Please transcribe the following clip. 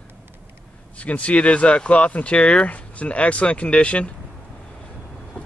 As you can see, it is a cloth interior. It's in excellent condition.